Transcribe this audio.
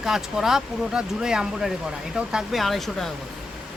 কাজ করা, পুরোটা জুড়ে এমব্রয়ডারি করা। এটাও থাকবে 250 টাকা করে।